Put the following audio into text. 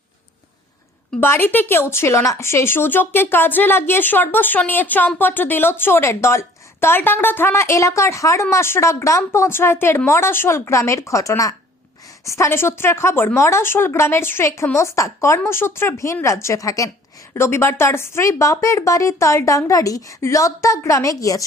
বাড়িতে কেউ ছিল না, সেই সুযোগকে কাজে লাগিয়ে সর্বস্ব নিয়ে চম্পট দিল চোরের দল। তালডাংরা থানা এলাকার হাড়মাসড়া গ্রাম পঞ্চায়েতের মরাশোল গ্রামের ঘটনা। স্থানীয় সূত্রের খবর, মরাশোল গ্রামের শেখ মোস্তাক কর্মসূত্রে ভিন রাজ্যে থাকেন। রবিবার তার স্ত্রী বাপের বাড়ি তালডাংরারই লদ্দা গ্রামে গিয়েছে।